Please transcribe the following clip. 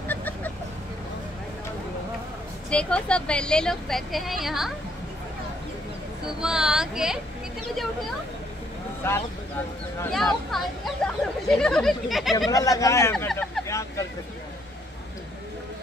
देखो सब वेले लोग बैठे हैं यहाँ सुबह आके। कितने बजे उठे हो? क्या उठा दिया 7 बजे? कैमरा लगाया है मैडम, क्या कर सकते हैं।